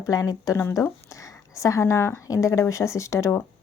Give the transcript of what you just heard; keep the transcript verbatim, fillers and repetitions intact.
Plan ಇತ್ತು ನಮ್ಮದು. ಸಹನಾ, ಹಿಂದೆಗಡೆ ಉಷಾ ಸಿಸ್ಟರು.